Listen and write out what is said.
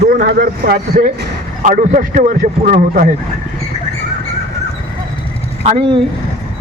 2568 वर्ष पूर्ण होत आहेत आणि.